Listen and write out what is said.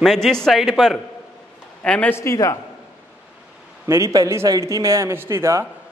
मैं जिस साइड पर MST था, मेरी पहली साइड थी, मैं MST था।